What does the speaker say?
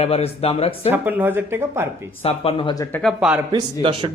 Average দাম রাখছে 56,000 টাকা পার পিস। 56,000 টাকা পার পিস। দর্শক।